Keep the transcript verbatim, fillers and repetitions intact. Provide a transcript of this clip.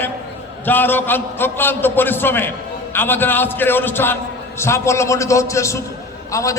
যার অক্লান্ত- অক্লান্ত পরিশ্রমে আমাদের আজকের এই অনুষ্ঠান সাফল্যমণ্ডিত হচ্ছে। আমাদের।